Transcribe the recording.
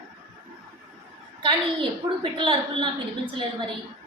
కానీ ఎప్పుడు పిట్టల అరుపులు నాకు వినిపించలేదు మరి.